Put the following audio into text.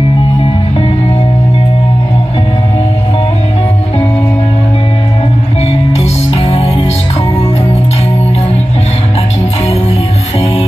This night is cold in the kingdom. I can feel you fade.